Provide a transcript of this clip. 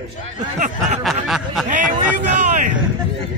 Hey, where you going?